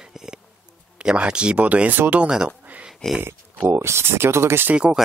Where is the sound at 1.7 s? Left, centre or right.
Right.